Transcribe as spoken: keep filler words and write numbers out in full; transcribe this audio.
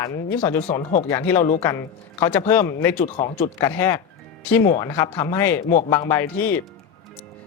ยี่สิบสองจุดสองหก อย่างที่เรารู้กัน เขาจะเพิ่มในจุดของจุดกระแทกที่หมวกนะครับทำให้หมวกบางใบที่